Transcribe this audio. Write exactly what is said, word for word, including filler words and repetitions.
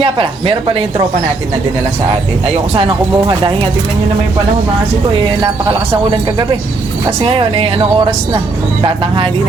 Nga pala, meron pala yung tropa natin na dinala sa atin. Ayoko sana kumuha dahil nga tingnan nyo naman yung panahon mga siko, eh, napakalakas ng ulan kagabi. Kasi ngayon, eh, anong oras na? Tatanghali na.